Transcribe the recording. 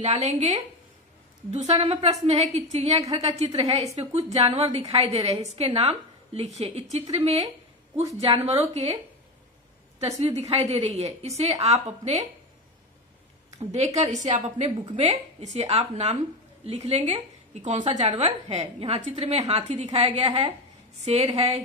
मिला लेंगे। दूसरा नंबर प्रश्न में है कि चिड़ियाघर का चित्र है, इसमें कुछ जानवर दिखाई दे रहे हैं, इसके नाम लिखिए। इस चित्र में कुछ जानवरों के तस्वीर दिखाई दे रही है, इसे आप अपने देखकर इसे आप अपने बुक में इसे आप नाम लिख लेंगे कि कौन सा जानवर है। यहाँ चित्र में हाथी दिखाया गया है, शेर है,